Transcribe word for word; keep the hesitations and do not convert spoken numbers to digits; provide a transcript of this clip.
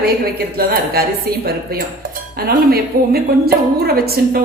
வேக வைக்கிறதுல தான் இருக்குது, அரிசியும் பருப்பையும். அதனால நம்ம எப்போவுமே கொஞ்சம் ஊற வச்சுட்டோம்.